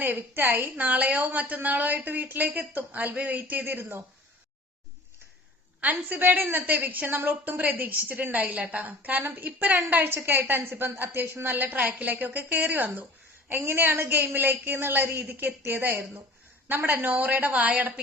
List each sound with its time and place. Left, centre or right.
0.2 s a woman's voice: right
0.8 s a woman's voice: right
5.8 s a woman's voice: right
11.4 s a woman's voice: right